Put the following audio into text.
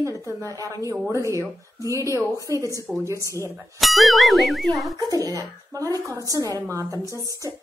നിന്ന് ഇറങ്ങി ഓടുകയോ video of ചെയ്തിട്ട് പോവുകയോ ചെയ്യരുത്. ഒരുപാട് ലെങ്തി ആക്കത്തില്ല ഞാൻ, വളരെ കുറച്ചു നേരം മാത്രം ജസ്റ്റ്.